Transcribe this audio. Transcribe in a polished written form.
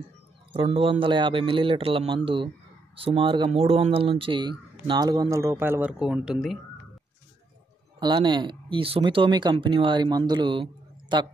250 మిల్లీలీటర్ల మందు సుమారుగా 300 నుంచి 400 రూపాయల వరకు ఉంటుంది. అలానే ఈ సుమిటోమో కంపెనీ వారి మందులు.